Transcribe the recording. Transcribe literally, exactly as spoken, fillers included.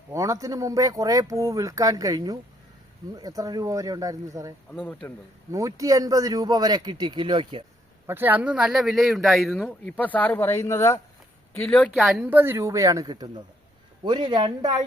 ഓണത്തിന് മുമ്പേ കുറേ പൂവ് വിൽക്കാൻ കഴിഞ്ഞു. ഉം, എത്ര രൂപ വരെ ഉണ്ടായിരുന്നു സാറേ? അന്ന് നൂറ്റൻപത്. നൂറ്റി അൻപത് രൂപ വരെ കിട്ടി കിലോയ്ക്ക്. പക്ഷെ അന്ന് നല്ല വിലയുണ്ടായിരുന്നു. ഇപ്പൊ സാറ് പറയുന്നത് കിലോയ്ക്ക് അൻപത് രൂപയാണ് കിട്ടുന്നത്. ഒരു രണ്ടാഴ്ച.